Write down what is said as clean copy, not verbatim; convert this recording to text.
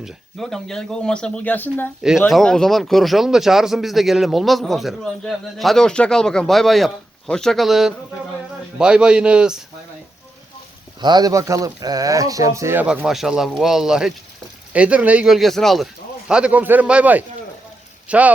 Dur bakalım gel olmazsa bu gelsin de. Tamam o zaman konuşalım da çağırırsın, biz de gelelim. Olmaz mı komiserim? Dur önce evde Hadi hoşça kal bakalım. Bay bay yap. Hoşça kalın. Bay bayınız. Bay bay. Hadi bakalım. Şemsiyeye bak maşallah. Vallahi hiç Edirne'yi gölgesine alır. Hadi komiserim bay bay. Ciao.